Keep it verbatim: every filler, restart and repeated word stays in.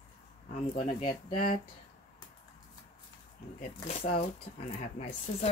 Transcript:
I'm gonna get that and get this out, and I have my scissors.